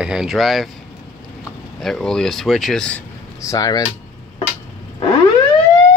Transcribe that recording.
Hand drive, all your switches, siren.